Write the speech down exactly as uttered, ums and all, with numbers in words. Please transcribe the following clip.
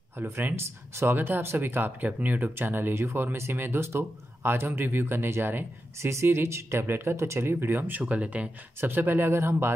Hello friends, स्वागत है आप सभी का आपके अपने यूट्यूब चैनल एजू फार्मेसी में। दोस्तों आज हम रिव्यू करने जा रहे हैं CC rich tablet का। तो चलिए वीडियो हम शुरू कर लेते हैं। सबसे पहले अगर हम बात